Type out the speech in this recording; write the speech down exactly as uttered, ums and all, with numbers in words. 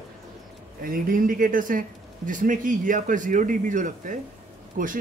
L E D indicators हैं, जिसमें कि ये आपका zero D B जो लगता है, कोशिश।